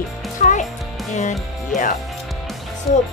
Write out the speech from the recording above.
tight, and yeah. So